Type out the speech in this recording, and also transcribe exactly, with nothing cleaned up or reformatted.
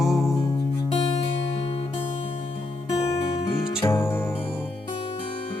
Only.